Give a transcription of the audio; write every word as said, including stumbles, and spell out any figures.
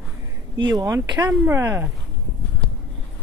You on camera!